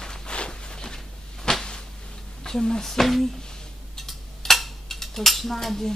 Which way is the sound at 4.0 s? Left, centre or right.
Centre.